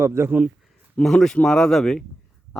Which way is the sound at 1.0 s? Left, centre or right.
Centre.